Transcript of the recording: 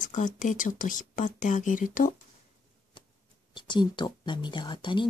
使ってちょっと引っ張ってあげるときちんと涙型に。